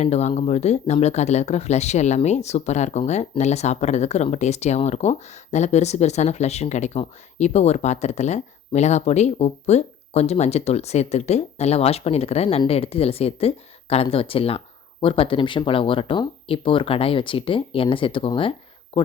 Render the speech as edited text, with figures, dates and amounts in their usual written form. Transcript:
நண்டு வாங்கும்பொழுது நம்மளுக்கு அதில் இருக்கிற ஃப்ளஷ் எல்லாமே சூப்பராக இருக்குங்க. நல்லா சாப்பிட்றதுக்கு ரொம்ப டேஸ்டியாகவும் இருக்கும். நல்லா பெருசு பெருசான ஃப்ளஷ்ஷும் கிடைக்கும். இப்போ ஒரு பாத்திரத்தில் மிளகாய் பொடி, உப்பு, கொஞ்சம் மஞ்சத்தூள் சேர்த்துக்கிட்டு நல்லா வாஷ் பண்ணியிருக்கிற நண்டை எடுத்து இதில் சேர்த்து கலந்து வச்சிடலாம். ஒரு 10 நிமிஷம் போல் ஊறட்டும். இப்போ ஒரு கடாயை வச்சுக்கிட்டு எண்ணெய் சேர்த்துக்கோங்க.